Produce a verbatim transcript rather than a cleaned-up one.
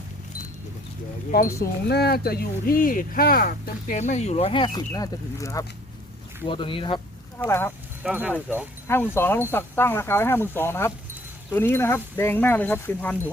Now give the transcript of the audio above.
ความสูงน่าจะอยู่ที่ถ้าเต็มๆน่าจะอยู่ร้อยห้าสิบน่าจะถึงอยู่นะครับ วัวตัวนี้นะครับ เท่าไหร่ครับ ต้องห้าหมื่นสอง ห้าหมื่นสองแล้วลุงศักดิ์ตั้งราคาไว้ห้าหมื่นสองนะครับ ตัวนี้นะครับ แดงมากเลยครับเป็นพันธุ์ถือ